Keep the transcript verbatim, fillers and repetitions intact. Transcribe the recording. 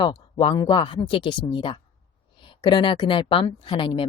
왕과 함께 계십니다. 그러나 그날 밤 하나님의